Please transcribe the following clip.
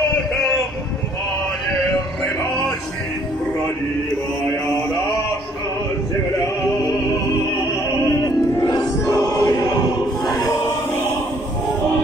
Тумане рыбачий, родимая наша земля.